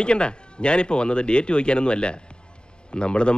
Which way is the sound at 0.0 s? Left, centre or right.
Left.